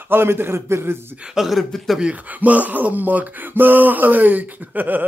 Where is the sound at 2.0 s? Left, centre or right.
Right.